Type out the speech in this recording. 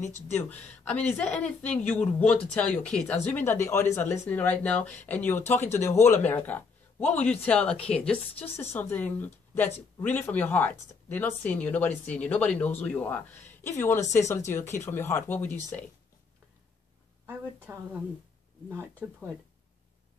Need to do. I mean, is there anything you would want to tell your kids, assuming that the audience are listening right now and you're talking to the whole America? What would you tell a kid? Just say something that's really from your heart. They're not seeing you, nobody's seeing you, nobody knows who you are. If you want to say something to your kid from your heart, what would you say? I would tell them not to put